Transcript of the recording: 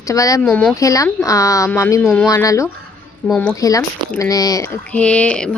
রাত্রেবেলায় মোমো খেলাম, মামি মোমো আনালো, মোমো খেলাম, মানে খেয়ে।